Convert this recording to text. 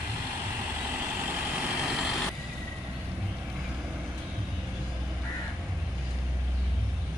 (no speech)